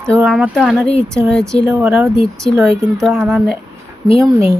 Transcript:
তো আমার তো আনারই ইচ্ছা হয়েছিল, ওরাও দিচ্ছিল, কিন্তু আনার নিয়ম নেই।